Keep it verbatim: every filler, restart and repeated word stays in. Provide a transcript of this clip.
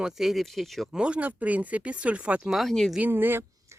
Цей рівчачок. Можна, в принципі, сульфат магнію, він не.